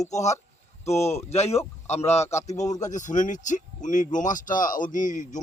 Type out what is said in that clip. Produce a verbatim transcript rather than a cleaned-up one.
উপহার। তো যাই হোক, আমরা কার্তিকবাবুর কাছে শুনে নিচ্ছি, উনি গ্রোমাসটা উনি।